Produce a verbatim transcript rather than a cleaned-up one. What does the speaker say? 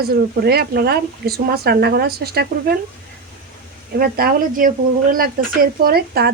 উপরে আপনারা কিছু মাছ রান্না করার চেষ্টা করবেন। এবার তাহলে যে উপকরণগুলো লাগতেছে এরপরে তা।